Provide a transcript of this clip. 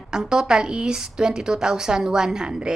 Ang total is 22,100.